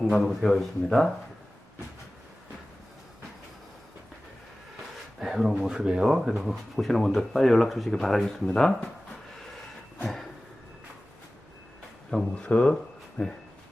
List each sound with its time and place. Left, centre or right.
0.0 s speech: centre
5.2 s speech: centre
5.5 s speech: centre
10.0 s train: centre
12.3 s speech: left